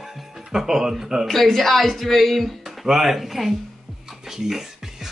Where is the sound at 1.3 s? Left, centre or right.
Centre.